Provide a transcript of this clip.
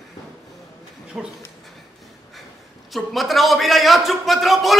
चुप मत रहो अबीरा, यहाँ चुप मत रहो, बोलो।